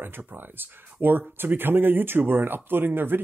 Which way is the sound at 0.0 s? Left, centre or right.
Right.